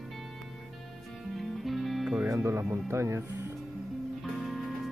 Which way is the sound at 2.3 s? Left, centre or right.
Right.